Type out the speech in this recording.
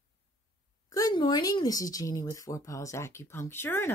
Good morning, this is Jeannie with Four Paws Acupuncture, and